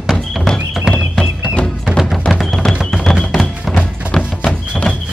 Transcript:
(no speech)